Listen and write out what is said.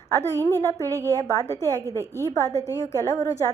ಅದು ಇಂದಿನ ಪೀಳಿಗೆಯ ಬಾಧ್ಯತೆಯಾಗಿದೆ. ಈ ಬಾಧ್ಯತೆಯು ಕೆಲವರು.